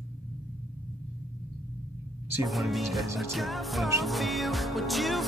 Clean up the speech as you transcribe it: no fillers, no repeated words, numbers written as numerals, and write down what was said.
See if one of these guys eats it, and I'll show you.